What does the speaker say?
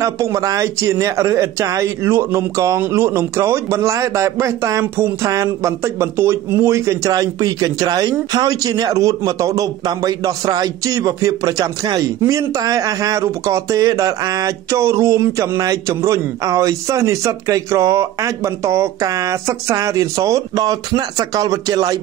ឪពុកម្ដាយជាអ្នករើសអេតចាយលក់នំកងលក់នំក្រូចបន្លែដែលបេះតាមភូមិឋានបន្តិចបន្តួចមួយកញ្ច្រែងពីរកញ្ច្រែងហើយជាអ្នករួតម៉ូតូឌុបដើម្បីដោះស្រាយជីវភាពប្រចាំថ្ងៃ។ មានតែអាហារូបករណ៍ទេដែលអាចចូលរួមចំណែកជំរុញឲ្យសិស្សនិស្សិតក្រីក្រអាចបន្តការសិក្សារៀនសូត្រដល់ថ្នាក់សាកលវិទ្យាល័យ។